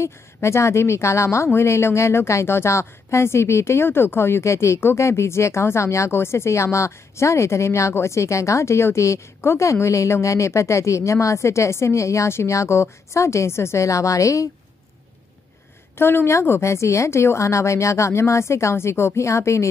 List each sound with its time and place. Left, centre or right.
0.0 s a woman's voice: left
16.0 s a woman's voice: left